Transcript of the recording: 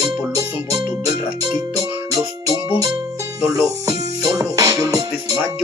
Los zumbo todo el ratito, los tumbo, dolo y solo, yo los desmayo.